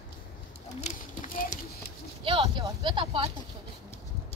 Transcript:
Yavaş yavaş. بیا تا پایت شده.